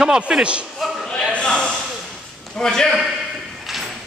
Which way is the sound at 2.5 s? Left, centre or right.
Centre.